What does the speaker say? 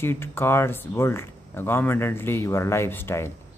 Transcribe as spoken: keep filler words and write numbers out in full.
Cars built accommodatingly your lifestyle.